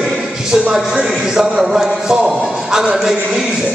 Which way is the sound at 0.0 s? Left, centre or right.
Centre.